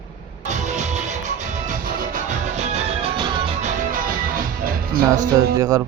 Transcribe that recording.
নাচ টাচ দেখার।